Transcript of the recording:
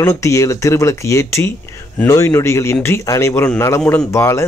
207 திருவிளக்கு ஏற்றி நோய் நொடிகள் இன்றி அனைவரும் நலமுடன் வாழ